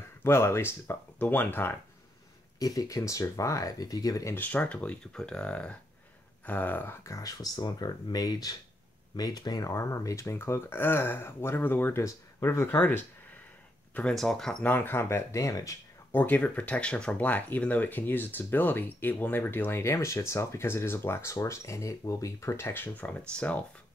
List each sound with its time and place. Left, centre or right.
0.2 s speech: left
2.6 s speech: left
4.4 s speech: left
7.1 s speech: left
12.0 s speech: left
14.1 s speech: centre
14.6 s speech: left
16.1 s speech: left